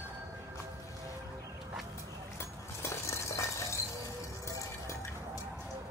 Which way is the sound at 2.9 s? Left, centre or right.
Left.